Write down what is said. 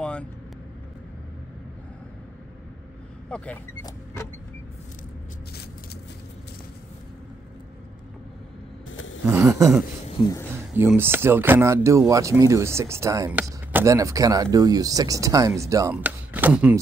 One. Okay. You still cannot do, watch me do six times. Then if cannot do, you six times dumb.